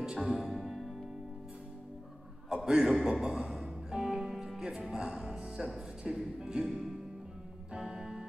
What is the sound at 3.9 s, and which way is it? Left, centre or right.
Music, centre.